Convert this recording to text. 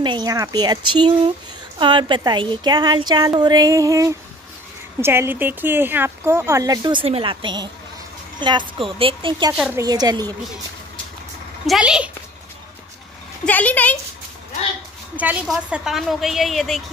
मैं यहाँ पे अच्छी हूँ। और बताइए क्या हाल चाल हो रहे हैं। जैली देखिए आपको और लड्डू से मिलाते हैं। क्लास को देखते हैं क्या कर रही है जैली अभी। जैली, जैली नहीं, जैली बहुत शैतान हो गई है। ये देखिए।